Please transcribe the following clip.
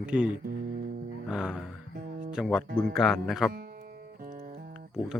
ที่ จังหวัดบึงกาฬนะครับ ปลูกตั้ง